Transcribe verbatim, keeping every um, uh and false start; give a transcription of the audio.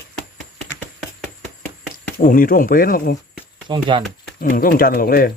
โอ้นี่ร่องเป็นหรอก ช่องจันทร์ อืมร่องจันทร์หรอกเลย